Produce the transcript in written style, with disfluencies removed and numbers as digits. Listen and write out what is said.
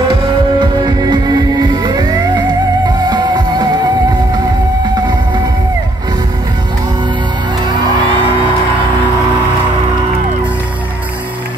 (no speech)